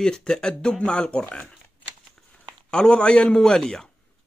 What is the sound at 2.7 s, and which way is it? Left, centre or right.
Speech, left.